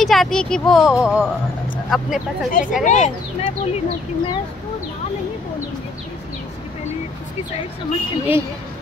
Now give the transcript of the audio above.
चाहती है कि वो अपने पसंद से करे। मैं बोली ना कि मैं उसको ना नहीं बोलूँगी, इसलिए उसकी पहले उसकी साइड समझ के। ये।